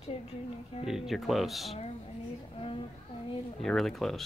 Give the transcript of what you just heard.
You're close. You're really close.